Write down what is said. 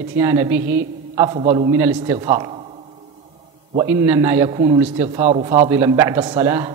الإتيان به أفضل من الاستغفار، وإنما يكون الاستغفار فاضلا بعد الصلاة.